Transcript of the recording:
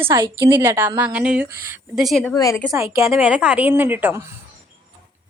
സഹിക്കുന്നില്ല കേട്ടോ. അമ്മ അങ്ങനെ ഒരു ഇത് ചെയ്തപ്പോൾ വേദയ്ക്ക് സഹിക്കാതെ വേദ കരയുന്നുണ്ട് കേട്ടോ.